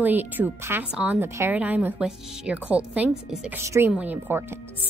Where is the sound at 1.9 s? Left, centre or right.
Centre.